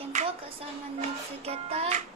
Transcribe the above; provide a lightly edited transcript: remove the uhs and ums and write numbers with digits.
Can focus on my 見つけた。